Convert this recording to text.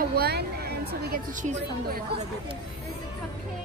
One, and so we get to choose from the one. There's a cupcake.